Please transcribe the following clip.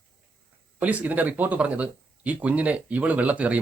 Police ഇതിന്റെ report പറഞ്ഞത് ഈ കുഞ്ഞിനെ ഇവള് വെള്ളത്തിലെറിയും.